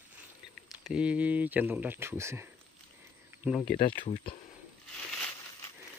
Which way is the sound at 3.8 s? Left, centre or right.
Centre.